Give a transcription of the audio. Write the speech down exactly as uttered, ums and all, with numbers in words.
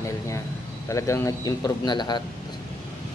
Niya. Talagang nag-improve na lahat.